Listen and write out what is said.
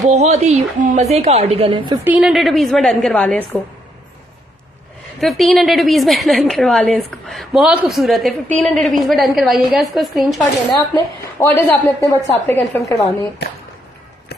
बहुत ही मजे का आर्टिकल है। 1500 रुपीज में डन करवा लें इसको, 1500 रुपीज में डन करवा लें इसको, बहुत खूबसूरत है। 1500 रुपीज में डन करवाइएगा इसको। स्क्रीनशॉट लेना है आपने, ऑर्डर्स आपने अपने व्हाट्सएप पे कंफर्म करवाने हैं।